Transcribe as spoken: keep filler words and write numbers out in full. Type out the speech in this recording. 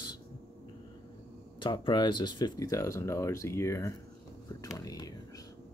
Top prize is fifty thousand dollars a year for twenty years.